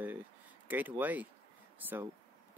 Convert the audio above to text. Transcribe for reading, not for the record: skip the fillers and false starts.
gateway. So.